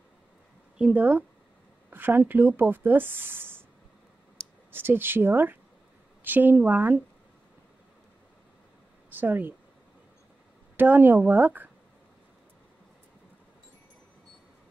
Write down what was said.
in the front loop of this stitch here, chain one, sorry, turn your work.